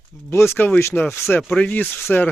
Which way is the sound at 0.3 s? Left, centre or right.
Left.